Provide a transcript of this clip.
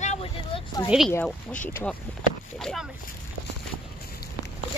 Video? What's she talking about?